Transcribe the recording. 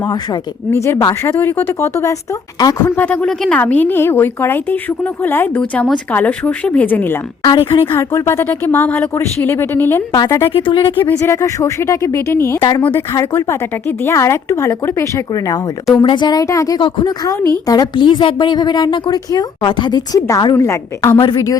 মহাশয়কে, নিজের বাসা তৈরি করতে কত ব্যস্ত। এখন পাতাগুলোকে নামিয়ে নিয়ে ওই কড়াইতেই শুকনো খোলায় 2 চামচ কালো সর্ষে ভেজে নিলাম। আর এখানে খারকোল পাতাটাকে মা ভালো করে শিলে বেটে নিলেন। পাতাটাকে তুলে রেখে ভেজে রাখা সর্ষেটাকে বেটে নিয়ে তার মধ্যে খারকোল পাতাটাকে দিয়ে আর একটু ভালো করে পেশাই করে নেওয়া হলো। তোমরা যারা এটা আগে কখনো খাওনি তারা প্লিজ একবার এভাবে রান্না করে খেও, কথা দিচ্ছি দারুণ লাগবে। আমার ভিডিও।